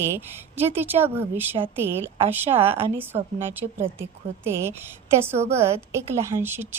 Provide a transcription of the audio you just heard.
जे तिच्या भविष्यातील आशा आणि स्वप्नाचे प्रतीक होते. त्यासोबत एक लहानशी.